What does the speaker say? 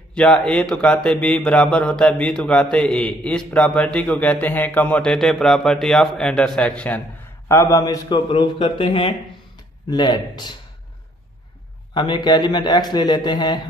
या ए तुकाते बी बराबर होता है बी तुकाते ए। इस प्रॉपर्टी को कहते हैं commutative property of intersection. अब हम इसको प्रूव करते हैं। लेट हम एक एलिमेंट x ले लेते हैं।